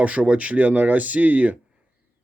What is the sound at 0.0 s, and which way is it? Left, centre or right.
Speech, right.